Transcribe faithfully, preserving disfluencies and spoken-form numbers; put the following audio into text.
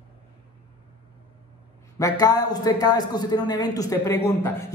Cada, usted, cada vez que usted tiene un evento, usted pregunta.